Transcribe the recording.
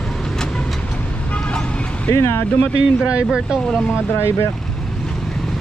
Ayun na, dumating yung driver to. Walang mga driver.